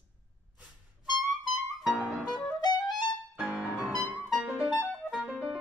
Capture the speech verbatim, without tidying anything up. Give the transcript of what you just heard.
(no speech)